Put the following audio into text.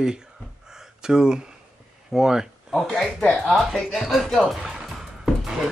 3, 2, 1. Okay, that. I'll take that. Let's go.